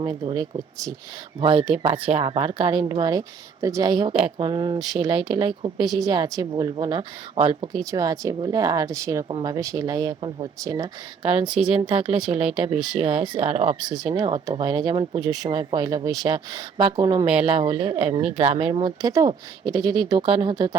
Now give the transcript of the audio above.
ধরে করছি, ভয়তে পাছে আবার কারেন্ট মারে। তো যাই হোক, এখন সেলাই টেলাই খুব বেশি যে আছে বলবো না, অল্প কিছু আছে বলে আর সেরকমভাবে সেলাই এখন হচ্ছে না। কারণ সিজন থাকলে সেলাইটা বেশি হয়, আর অফ সিজনে অত হয় না। যেমন পুজোর সময়, পয়লা বৈশাখ বা কোনো মেলা হলে, এমনি গ্রামের মধ্যে তো এটা যদি দোকান হতো।